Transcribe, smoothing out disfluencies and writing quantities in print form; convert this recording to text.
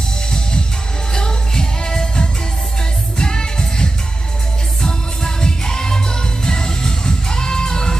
Don't care if I disrespect. It's almost like we never met. Oh.